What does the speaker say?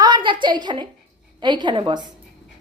আবার যাচ্ছে এইখানে, এইখানে বস।